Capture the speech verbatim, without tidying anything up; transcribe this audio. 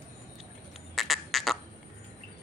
(no speech)